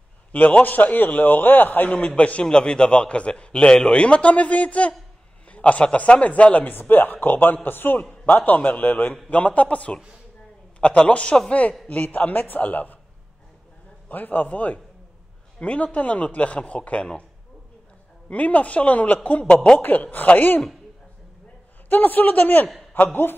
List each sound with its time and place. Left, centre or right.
0.3 s a man's voice: left
1.9 s a man's voice: left
2.4 s a man's voice: centre
6.7 s a man's voice: left
8.0 s a man's voice: left
11.9 s a man's voice: left
14.0 s a man's voice: left
18.3 s a man's voice: left
19.5 s a man's voice: centre
19.8 s a man's voice: left
21.8 s a man's voice: left